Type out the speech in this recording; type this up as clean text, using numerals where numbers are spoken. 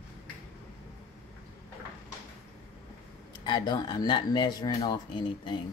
I'm not measuring off anything.